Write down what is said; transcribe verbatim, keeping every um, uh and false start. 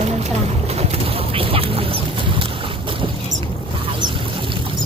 មានប្រាំ។